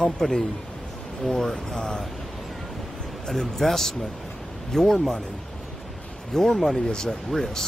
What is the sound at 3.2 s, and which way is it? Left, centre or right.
Speech, centre.